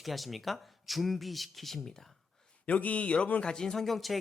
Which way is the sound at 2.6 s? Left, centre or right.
Left.